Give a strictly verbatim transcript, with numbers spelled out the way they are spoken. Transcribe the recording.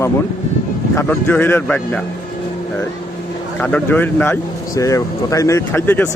মামুন, কাদর জহিরের বাগনা। কাদর জহির নাই, সে কোথায় নেই, খাইতে গেছে।